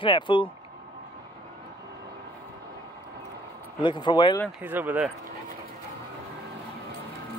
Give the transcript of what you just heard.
At, fool? Looking for Waylon? He's over there.